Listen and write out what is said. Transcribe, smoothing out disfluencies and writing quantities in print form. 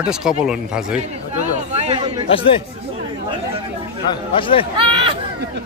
Hottest कपाल हो नि थाहा छ है।